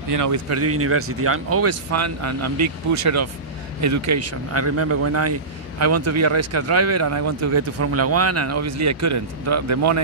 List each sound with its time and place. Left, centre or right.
0.1 s speech: right